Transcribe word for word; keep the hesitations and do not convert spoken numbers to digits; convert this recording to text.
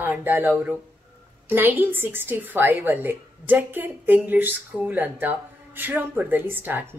ಆಂಡಾಲ್ ಅವರು nineteen sixty five ಅಲ್ಲಿ Deccan English school ಅಂತ ಶ್ರೀರಾಮ್ಪುರದಲ್ಲಿ ಸ್ಟಾರ್ಟ್.